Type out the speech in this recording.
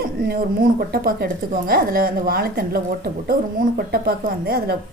ஒரு 3 கொட்டைப்பாக்கு எடுத்துக்கோங்க. அதில் அந்த வாழைத்தண்டில் ஓட்டை போட்டு ஒரு 3 கொட்டைப்பாக்கு வந்து அதில்